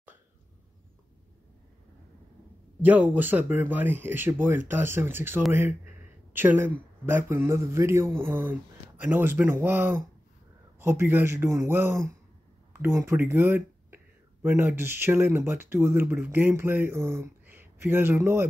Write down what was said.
Yo, what's up, everybody? It's your boy Elta760 right here, chilling, back with another video. I know it's been a while. Hope you guys are doing well, doing pretty good. Right now, just chilling, about to do a little bit of gameplay. If you guys don't know, I